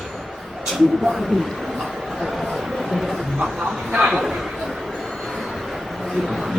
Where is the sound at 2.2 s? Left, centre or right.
Centre.